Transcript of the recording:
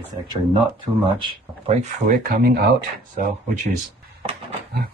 It's actually not too much brake fluid coming out, so which is